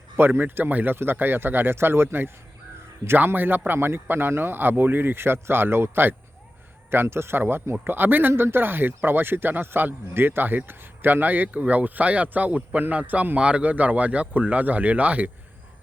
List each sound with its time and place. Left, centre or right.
0.2 s a man's voice: right
3.2 s speech: right
7.7 s speech: right
8.3 s a man's voice: right